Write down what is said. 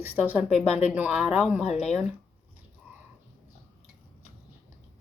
6,500 nung araw, mahal na yun.